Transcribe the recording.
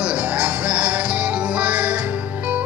I fly anywhere.